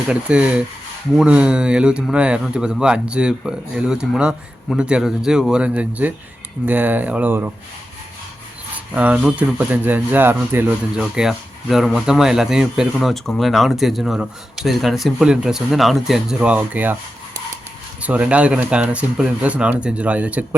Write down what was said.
அதுக்கடுத்து 3 73 219, 5 73 365, ஓரஞ்சு அஞ்சு. இங்கே எவ்வளோ வரும்? 135 5 675. ஓகேயா? இப்படி வரும். மொத்தமாக எல்லாத்தையும் பெருக்கணும்னு வச்சுக்கோங்களேன், 405ன்னு வரும். ஸோ இதுக்கான சிம்பிள் இன்ட்ரெஸ்ட் வந்து 405 ரூபா. ஓகேயா? ஸோ ரெண்டாவது கணக்கான சிம்பிள் இன்ட்ரெஸ்ட் 405 ரூபா. இதை செக்.